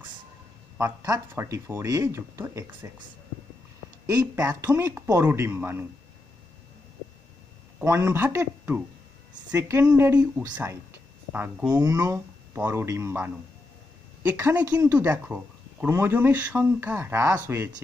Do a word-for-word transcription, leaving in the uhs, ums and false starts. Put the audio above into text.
অর্থাৎ forty four এ যুক্ত x x. এই প্রাথমিক পরডিম্বাণু converted to secondary oocyte বা গৌণ পরডিম্বাণু। এখানে কিন্তু দেখো ক্রোমোজোমের সংখ্যা হ্রাস হয়েছে।